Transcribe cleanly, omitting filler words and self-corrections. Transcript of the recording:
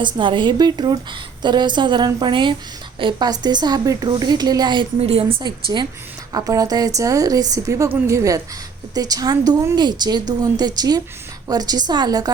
असणार आहे बीटरूट. तर साधारणपणे 5 ते 6 बीटरूट घेतलेले आहेत मीडियम साईजचे. आपण आता याचं रेसिपी बघून घेऊयात. ते छान धुवून घ्यायचे, धुवून त्याची वरची सालं.